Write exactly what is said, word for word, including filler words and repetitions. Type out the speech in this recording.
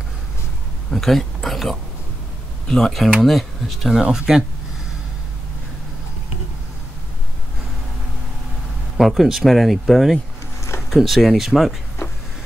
Okay, I've got light came on there. Let's turn that off again. Well, I couldn't smell any burning, couldn't see any smoke.